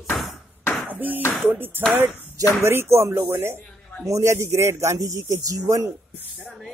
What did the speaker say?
अभी 23 जनवरी को हम लोगों ने Mohania the great Gandhi ji के जीवन।